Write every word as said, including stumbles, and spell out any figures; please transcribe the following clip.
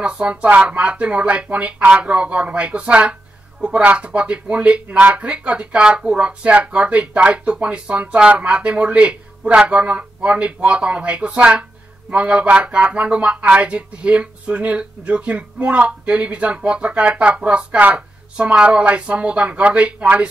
संचार माध्यमहरूलाई पनि आग्रह गर्नुभएको छ। उपराष्ट्रपति पुनले नागरिक अधिकारको रक्षा गर्दै दायित्व पनि संचार माध्यमहरूले पूरा गर्न पर्ने बताउनु भएको छ। मंगलबार काठमाडौँमा आयोजित हेम सुनिल जोखिमपूर्ण टेलिभिजन पत्रकारिता पुरस्कार समारोहलाई सम्बोधन गर्दै उहाँले।